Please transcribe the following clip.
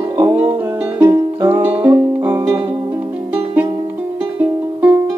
Oh, let it go.